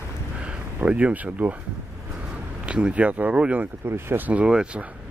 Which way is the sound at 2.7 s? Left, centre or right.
Centre.